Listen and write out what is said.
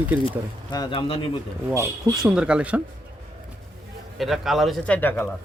সিল্কের ভিতরে। হ্যাঁ, জামদানির মধ্যে। ওয়াও, খুব সুন্দর কালেকশন। এটা কালার হচ্ছে চারটা কালার।